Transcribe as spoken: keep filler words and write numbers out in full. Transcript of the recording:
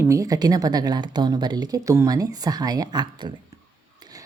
ನಿಮಗೆ ಕಠಿಣ ಪದಗಳ ಅರ್ಥವನ್ನು ಬರೀಲಿಕ್ಕೆ ತುಂಬಾ ಸಹಾಯ ಆಗ್ತದೆ.